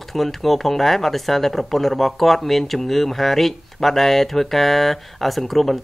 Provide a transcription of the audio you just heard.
ធ្ងន់ធ្ងរផងដែរ បាទ ដោយសារតែប្រពន្ធរបស់គាត់មានជំងឺមហារីក បាទ ដែលធ្វើការសង្គ្រោះបន្